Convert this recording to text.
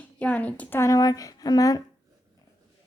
Yani iki tane var. Hemen.